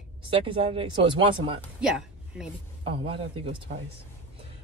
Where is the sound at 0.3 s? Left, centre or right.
Centre.